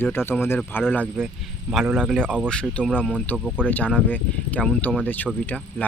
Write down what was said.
ভিডিওটা তোমাদের ভালো লাগবে। ভালো লাগলে অবশ্যই তোমরা মন্তব্য করে জানাবে কেমন তোমাদের ছবিটা।